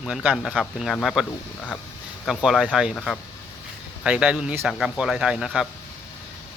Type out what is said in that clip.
เหมือนกันนะครับ เป็นงานไม้ประดู่นะครับกำคอลายไทยนะครับ ใครอยากได้รุ่นนี้สั่งกำคอลายไทยนะครับ